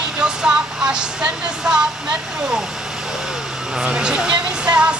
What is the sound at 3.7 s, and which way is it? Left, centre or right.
Speech, centre.